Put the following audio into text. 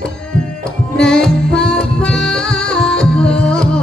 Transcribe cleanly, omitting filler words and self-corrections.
Neng.